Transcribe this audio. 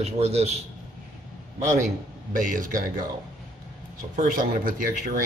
Is where this mounting bay is going to go. So first I'm going to put the extra